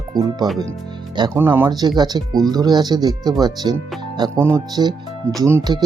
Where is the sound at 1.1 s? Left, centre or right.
Centre.